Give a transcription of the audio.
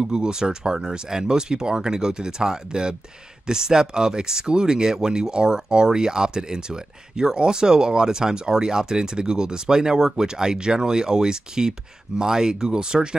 Google search partners, and most people aren't going to go through the step of excluding it when you are already opted into it. You're also a lot of times already opted into the Google Display Network, which I generally always keep my Google Search